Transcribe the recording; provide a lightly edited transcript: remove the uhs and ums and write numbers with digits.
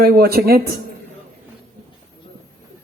Watching it.